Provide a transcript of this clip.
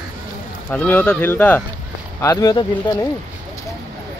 आदमी होता हिलता, आदमी होता हिलता नहीं।